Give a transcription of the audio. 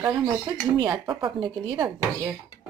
हम इसे धीमी आंच पर पकने के लिए रख देंगे।